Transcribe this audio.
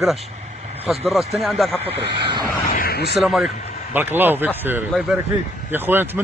كراش، خاص الدراج الثاني عندها الحق في الطريق. والسلام عليكم. بارك الله فيك سيري. الله يبارك فيك. يا خويا نتمنى.